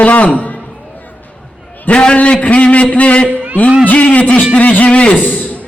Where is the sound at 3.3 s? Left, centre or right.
Right.